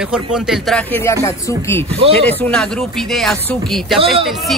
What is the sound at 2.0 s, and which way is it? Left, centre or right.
Speech, right.